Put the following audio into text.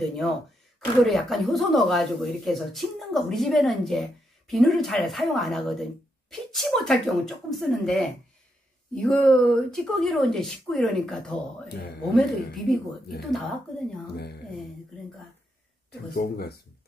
그거를 약간 효소 넣어가지고 이렇게 해서 씻는 거 우리 집에는 이제 비누를 잘 사용 안 하거든. 피치 못할 경우 조금 쓰는데 이거 찌꺼기로 이제 씻고 이러니까 더 몸에도 비비고 또 나왔거든요. 예, 그러니까 참 좋은 것 같습니다.